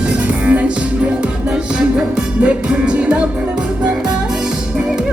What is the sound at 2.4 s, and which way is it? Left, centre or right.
Music, right.